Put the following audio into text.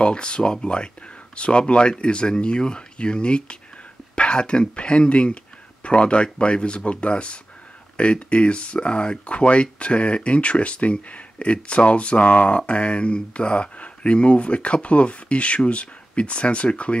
Called SwabLite. SwabLite is a new, unique, patent pending product by Visible Dust. It is quite interesting. It solves and remove a couple of issues with sensor cleaning.